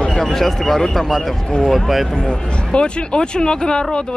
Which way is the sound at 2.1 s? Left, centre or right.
Left.